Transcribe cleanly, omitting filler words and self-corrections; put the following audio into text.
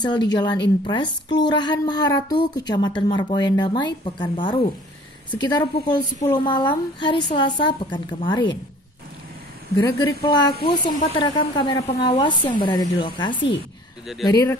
Di Jalan Inpres, Kelurahan Maharatu, Kecamatan Marpoyan Damai, Pekanbaru, sekitar pukul 10 malam hari Selasa pekan kemarin. Gerak-gerik pelaku sempat terekam kamera pengawas yang berada di lokasi. Dari